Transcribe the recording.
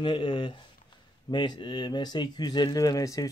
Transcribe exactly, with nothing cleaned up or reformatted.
E, M S iki yüz elli ve M S.